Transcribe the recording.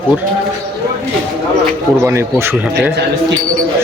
কুরবানির পশুর হাটে।